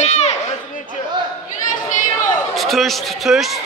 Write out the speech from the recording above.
Tutuş, tutuş.